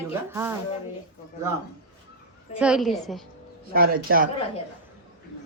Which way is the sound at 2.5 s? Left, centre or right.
Centre.